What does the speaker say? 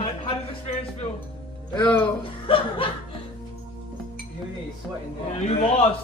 How does the experience feel? Yo. You sweating. Yeah, you lost.